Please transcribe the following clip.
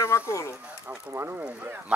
Makulu. Am kuma numbre.